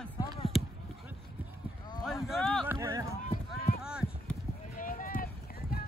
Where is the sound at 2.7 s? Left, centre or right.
Centre.